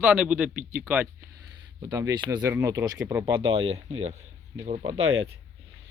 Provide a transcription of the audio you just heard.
Не буде підтікати, бо там вічно зерно трошки пропадає. Ну як, не пропадає.